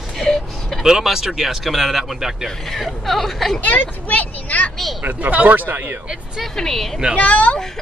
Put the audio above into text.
Little mustard gas coming out of that one back there. Oh my God. It was Whitney, not me. Of course not you. It's Tiffany. No. No.